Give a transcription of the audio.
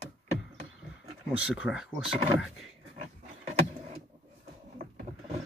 What's the crack? What's the crack?